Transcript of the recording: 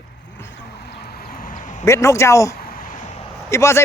เบ็ดนกเจ้า อีพ่อใส่